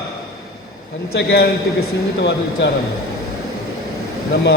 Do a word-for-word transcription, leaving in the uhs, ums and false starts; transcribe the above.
ಪಂಚ ಗ್ಯಾರಂಟಿಗೆ ಸೀಮಿತವಾದ ವಿಚಾರ ಅಲ್ಲ. ನಮ್ಮ.